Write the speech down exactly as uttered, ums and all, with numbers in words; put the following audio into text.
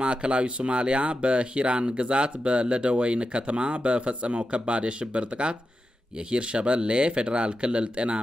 ማዕከላዊ ሶማሊያ በሂራን ግዛት በለደወይን ከተማ በፈጸመው ከባድ የሽብር ጥቃት የሂር ሸበሌ ፌዴራል ክልል ጤና